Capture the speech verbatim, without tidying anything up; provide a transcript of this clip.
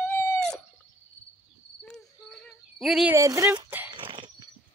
You need a drift.